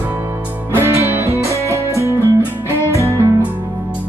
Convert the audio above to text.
(no speech)